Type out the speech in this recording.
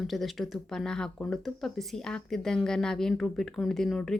ಚಮಚದಷ್ಟು ತುಪ್ಪನ ಹಾಕ್ಕೊಂಡು ತುಪ್ಪ ಬಿಸಿ ಆಗ್ತಿದ್ದಂಗೆ ನಾವೇನು ರುಬ್ಬಿಟ್ಕೊಂಡಿದ್ದೀವಿ ನೋಡ್ರಿ.